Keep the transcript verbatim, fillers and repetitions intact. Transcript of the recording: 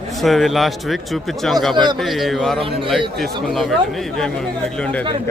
So ఇవి last week చూపించాం కాబట్టి ఈ వారం లైట్ తీసుకుందాం వీటిని. ఇవే మనం మిగిలి ఉండేది ఇంకా.